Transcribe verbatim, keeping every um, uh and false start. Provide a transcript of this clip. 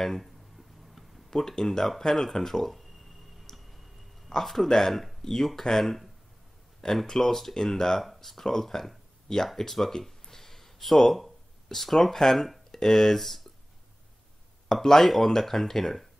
And put in the panel control. After that, you can enclosed in the scroll pane. Yeah, it's working. So scroll pane is apply on the container.